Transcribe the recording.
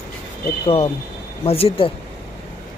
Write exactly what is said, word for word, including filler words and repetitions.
एक मस्जिद है।